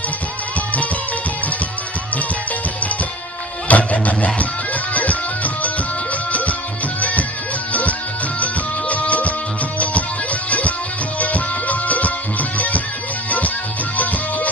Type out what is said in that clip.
(no speech)